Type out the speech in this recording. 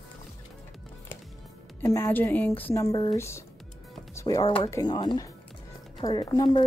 Imagine Inks numbers. So we are working on her numbers.